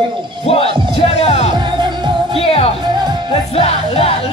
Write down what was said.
1, turn up. Yeah, let's la la.